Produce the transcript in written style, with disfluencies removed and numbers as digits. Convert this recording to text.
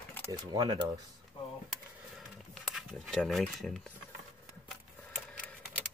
Is one of those. Oh. The Generations.